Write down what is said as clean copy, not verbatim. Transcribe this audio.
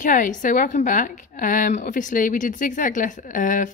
Okay, so welcome back. Obviously we did zigzag